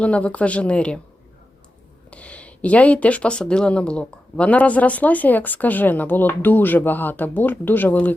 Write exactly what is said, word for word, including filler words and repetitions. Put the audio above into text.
В екваженері. Я її теж посадила на блок. Вона розрослася, як скажена, було дуже багато бульб, дуже велика.